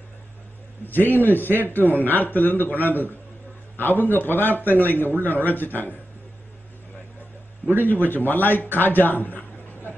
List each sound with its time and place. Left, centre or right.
0.8 s a man's voice: left
7.8 s a man's voice: left